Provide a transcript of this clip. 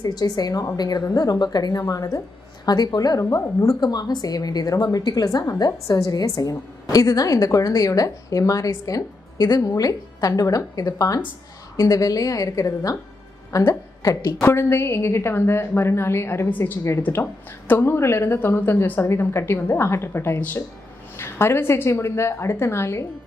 சிகிச்சை செய்யணும் அப்படிங்கிறது வந்து ரொம்ப கடினமானது. அதே போல் ரொம்ப நுணுக்கமாக செய்ய வேண்டியது, ரொம்ப மெட்டிகுலஸாக அந்த சர்ஜரியை செய்யணும். இதுதான் இந்த குழந்தையோட எம்ஆர்ஐ ஸ்கேன். இது மூளை தண்டுவடம், இது பான்ஸ். இந்த வெள்ளையாக இருக்கிறது தான் அந்த கட்டி. குழந்தை எங்ககிட்ட வந்த மறுநாளே அறுவை சிகிச்சைக்கு எடுத்துட்டோம். 90லேருந்து 95% கட்டி வந்து அகற்றப்பட்டாயிருச்சு. அறுவை சிகிச்சை முடிந்த அடுத்த நாளே